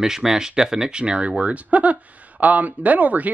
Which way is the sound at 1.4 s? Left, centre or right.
Right.